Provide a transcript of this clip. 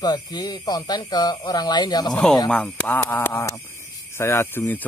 Bagi konten ke orang lain ya, Mas. Oh, ya. Mantap. Saya acungi.